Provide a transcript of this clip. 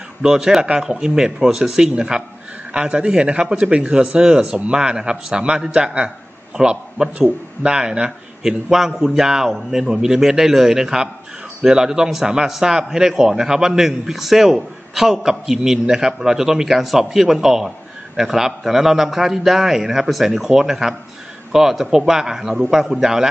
โดยใช้หลักการของ Image Processing นะครับจากที่เห็นนะครับก็จะเป็นเคอร์เซอร์สมมาตรนะครับ สามารถที่จะcrop วัตถุได้นะ เห็นกว้างคูณยาวในหน่วยมิลลิเมตรได้เลยนะครับ โดยเราจะต้องสามารถทราบให้ได้ก่อนนะครับว่า 1 พิกเซลเท่ากับกี่มิลนะครับ เราจะต้องมีการสอบเทียบกันก่อนนะครับ จากนั้นเรานำค่าที่ได้นะครับไปใส่ในโค้ดนะครับ ก็จะพบว่าเรารู้กว้างคูณยาวแล้ว